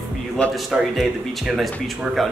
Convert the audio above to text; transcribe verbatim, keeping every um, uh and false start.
You love to start your day at the beach, get a nice beach workout.